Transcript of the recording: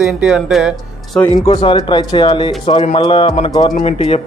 ఏంటి అంటే సో ఇంకోసారి ట్రై చేయాలి. సో అవి మళ్ళీ మన గవర్నమెంట్.